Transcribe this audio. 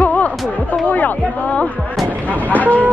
好多人啊！